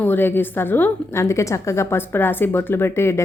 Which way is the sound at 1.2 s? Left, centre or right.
Left.